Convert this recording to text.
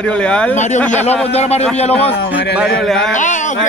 Leal. Mario Villalobos, ¿no era Mario Villalobos? No, Mario Leal. Ah, ok.